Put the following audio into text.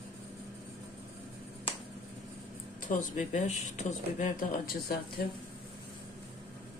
Toz biber. Toz biber de acı zaten.